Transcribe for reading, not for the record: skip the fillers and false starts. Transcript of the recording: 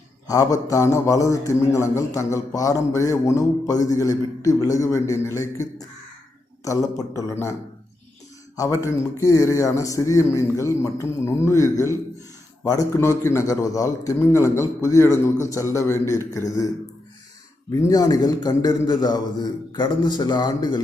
ஆபத்தான வலது திமிங்கலங்கள் தங்கள் பாரம்பரிய உணவுப் பகுதிகளை விட்டு விலக வேண்டிய நிலைக்கு தள்ளப்பட்டுள்ளன. அவற்றின் முக்கிய இரையான சிறிய மீன்கள் மற்றும் நுண்ணுயிர்கள் வடக்கு நோக்கி நகர்வதால் திமிங்கலங்கள் புதிய இடங்களுக்கு செல்ல வேண்டியிருக்கிறது. விஞ்ஞானிகள் கண்டறிந்ததாவது: கடந்த சில ஆண்டுகளில்.